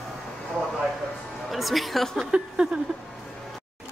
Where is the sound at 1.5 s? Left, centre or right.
Centre.